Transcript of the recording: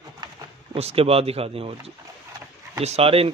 उसके बाद दिखा दें। और जी ये सारे।